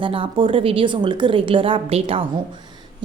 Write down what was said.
நான் போடுற வீடியோஸ் உங்களுக்கு ரெகுலராக அப்டேட் ஆகும்.